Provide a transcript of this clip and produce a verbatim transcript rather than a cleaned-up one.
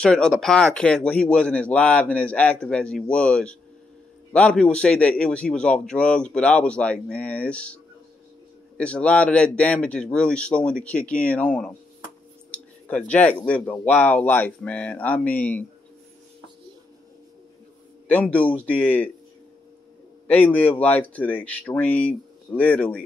Certain other podcasts where he wasn't as live and as active as he was. A lot of people say that it was he was off drugs, but I was like, man, it's, it's a lot of that damage is really slowing to kick in on him. 'Cause Jack lived a wild life, man. I mean, them dudes did. They lived life to the extreme, literally.